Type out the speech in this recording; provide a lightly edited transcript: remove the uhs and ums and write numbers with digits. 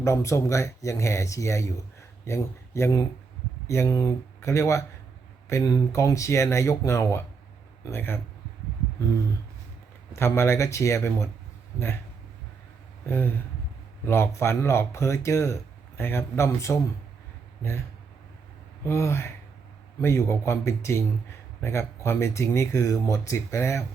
ด้อมส้มก็ยังแห่เชียร์อยู่ ยังเขาเรียกว่า เป็นกองเชียร์นายกเงาอ่ะ นะครับ ทำอะไรก็เชียร์ไปหมดนะ เออ หลอกฝันหลอกเพ้อเจ้อนะครับด้อมส้ม นะ โอ้ย ไม่อยู่กับความเป็นจริงนะครับ ความเป็นจริงนี่คือหมดสิทธิ์ไปแล้ว